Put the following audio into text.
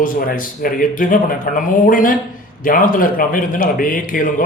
Your eyes. வேறு எதுவுமே பண்ண, கண்ணை மூடின்னு தியானத்தில் இருக்கிற மாதிரி இருந்துன்னு அதை அப்படியே கேளுங்க.